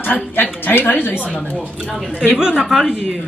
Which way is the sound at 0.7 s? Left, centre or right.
Left.